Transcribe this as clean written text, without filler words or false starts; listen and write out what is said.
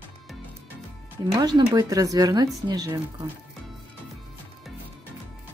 И можно будет развернуть снежинку.